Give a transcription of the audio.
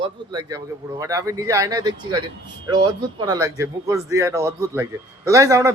অদ্ভুত লাগছে আমাকে পুরো, মানে আমি নিজে আয়নায় দেখছি গাড়ির, এটা অদ্ভুত পাড়া লাগছে, মুখোশ দিয়ে একটা অদ্ভুত লাগছে। তো গাইজ আমরা।